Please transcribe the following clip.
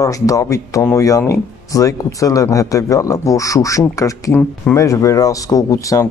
Դավիթ Տոնոյանին զեկուցել են հետևյալը, որ Շուշին կրկին մեր վերահսկողության։